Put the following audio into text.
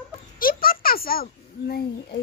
ये पत्ता सब नहीं।